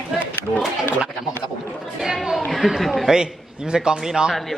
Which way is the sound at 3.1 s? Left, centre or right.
Centre.